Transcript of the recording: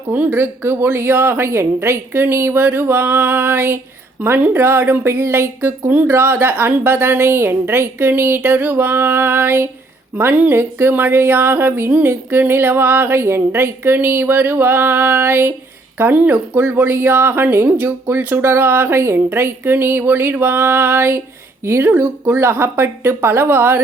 குன்றுக்கு ஒளியாக என்றைக்கு நீ வருவாய்? மன்றாடும் பிள்ளைக்கு குன்றாத அன்பதனை என்றைக்கு நீ தருவாய்? மண்ணுக்கு மழையாக விண்ணுக்கு நிலவாக என்றைக்கு நீ வருவாய்? கண்ணுக்குள் ஒளியாக நெஞ்சுக்குள் சுடராக என்றைக்கு நீ ஒளிர்வாய்? இருளுக்குள் அகப்பட்டு பலவாறு.